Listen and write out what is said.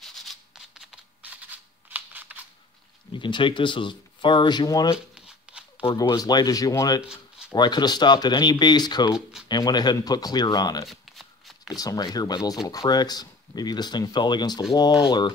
You can take this as far as you want it, or go as light as you want it, or I could have stopped at any base coat and went ahead and put clear on it. Let's get some right here by those little cracks. Maybe this thing fell against the wall or